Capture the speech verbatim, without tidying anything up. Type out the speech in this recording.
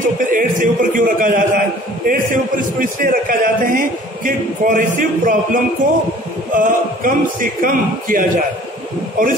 तो फिर एट से ऊपर क्यों रखा जाता है? एट से ऊपर इसको इसलिए रखा जाता है कि कोरेसिव प्रॉब्लम को आ, कम से कम किया जाए और।